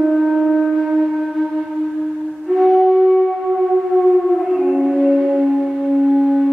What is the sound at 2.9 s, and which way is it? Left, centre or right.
Wind instrument, centre.